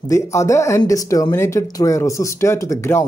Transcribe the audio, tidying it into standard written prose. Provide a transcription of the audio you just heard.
The other end is terminated through a resistor to the ground.